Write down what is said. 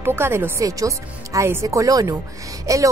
Época de los hechos a ese colono. El